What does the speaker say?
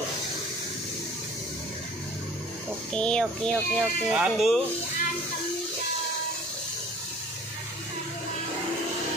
Oke. Satu.